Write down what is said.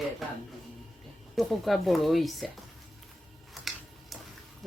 খোকা বড় হইছে।